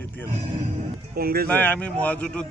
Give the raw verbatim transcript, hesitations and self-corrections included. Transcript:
এতিয়ালৈকে। কংগ্ৰেছ নাই, আমি মহাজোঁটত।